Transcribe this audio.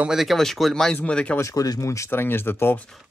É daquela escolha, mais uma daquelas escolhas muito estranhas da Topps.